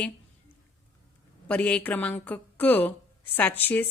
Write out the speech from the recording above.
पर्याय क्रमांक क 700.